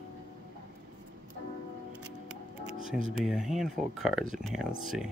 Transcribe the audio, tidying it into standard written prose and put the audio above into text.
Seems to be a handful of cards in here. Let's see.